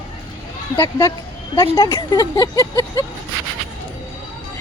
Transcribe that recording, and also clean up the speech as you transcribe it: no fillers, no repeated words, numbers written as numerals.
Duck duck duck duck.